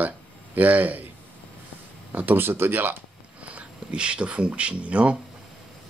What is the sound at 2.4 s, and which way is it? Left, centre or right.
Speech, right.